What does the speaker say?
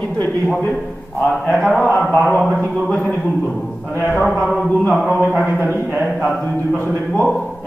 কিন্তু এটাই হবে। আর 11 আর 12 আমরা কি করবো, এখানে গুণ করবো। তাহলে 11 12 গুণ আমরা অনেক আগে জানি, 1 আর 2 দুই পাশে লিখবো।